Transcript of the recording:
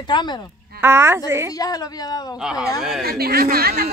Cámara. Ah, sí. Ya se lo había dado a usted.